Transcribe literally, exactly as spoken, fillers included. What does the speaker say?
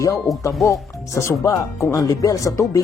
Og tabok sa suba kung ang lebel sa tubig.